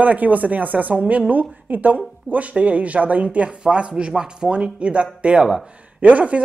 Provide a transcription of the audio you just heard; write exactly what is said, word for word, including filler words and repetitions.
Aqui você tem acesso ao menu, então gostei aí já da interface do smartphone e da tela. Eu já fiz